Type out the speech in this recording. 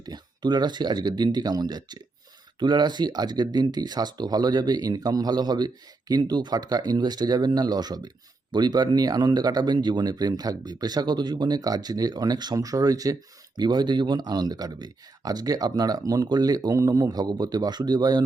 তুলারাশি আজকের দিনটি কেমন যাচ্ছে? তুলারাশি আজকের দিনটি স্বাস্থ্য ভালো যাবে, ইনকাম ভালো হবে, কিন্তু ফাটকা ইনভেস্টে যাবেন না, লস হবে। পরিবার নিয়ে আনন্দে কাটাবেন, জীবনে প্রেম থাকবে। পেশাগত জীবনে কাজ নিয়ে অনেক সমস্যা রয়েছে, বিবাহিত জীবন আনন্দে কাটবে। আজকে আপনারা মন করলে ওং নমো ভগবতে বাসুদেবায়।